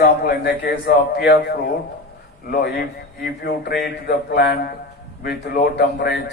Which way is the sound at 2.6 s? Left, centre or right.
Left.